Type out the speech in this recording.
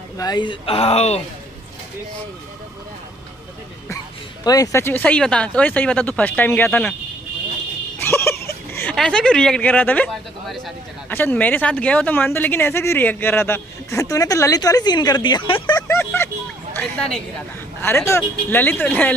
भाई आओ। ओए सच सही बता, ओए सही बता, तू फर्स्ट टाइम गया था ना? ऐसा क्यों रिएक्ट कर रहा था बे? अच्छा मेरे साथ गए हो तो मान दो, लेकिन ऐसा क्यों रिएक्ट कर रहा था? तो तूने तो ललित वाली सीन कर दिया। इतना नहीं गिरा था। अरे तो ललित।